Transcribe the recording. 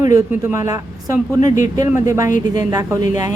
व्हिडिओत मी तुम्हाला संपूर्ण डिटेलमध्ये बाही डिझाईन दाखवलेली आहे.